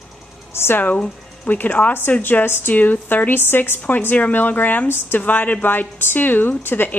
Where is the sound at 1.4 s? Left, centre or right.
Left.